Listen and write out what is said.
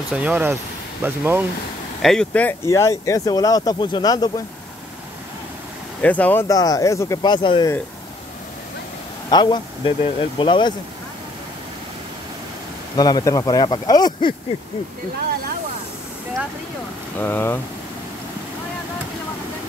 Señoras, va Simón. Ey, usted, y hay, ese volado está funcionando, pues. Esa onda, eso que pasa de agua, desde el volado ese. No la meter más para allá, para acá. Te helada el agua, te da frío. Ah. No, ya no, aquí le voy a meter.